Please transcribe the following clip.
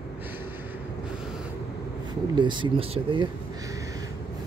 Full AC मस्जिद है ये।